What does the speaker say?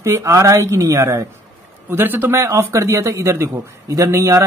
पे आ रहा है कि नहीं आ रहा है। उधर से तो मैं ऑफ कर दिया था, इधर देखो इधर नहीं आ रहा।